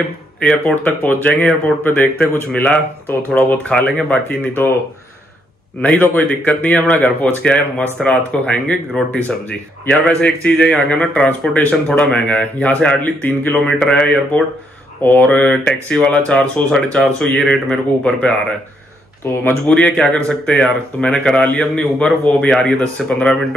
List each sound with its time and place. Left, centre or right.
0.4 s speech: centre
5.8 s speech: centre